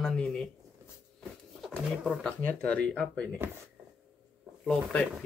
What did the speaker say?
Ini produknya dari apa ini? Lotte.